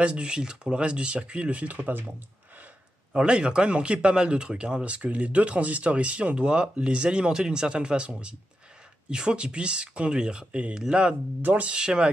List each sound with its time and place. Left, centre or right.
0.0 s speech: right
3.1 s speech: centre
11.4 s speech: right
11.7 s speech: centre